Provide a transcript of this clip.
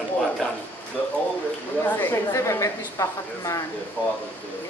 אם זה באמת משפחת מן.